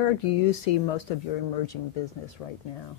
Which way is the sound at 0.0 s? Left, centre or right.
Left.